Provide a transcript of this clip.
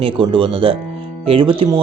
കൊണ്ടുവന്നത്. 73.